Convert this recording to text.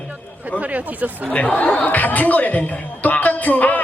배터리가 뒤졌어. 네. 같은 걸 해야 된다. 똑같은 거.